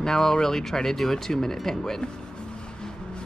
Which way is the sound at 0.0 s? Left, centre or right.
Centre.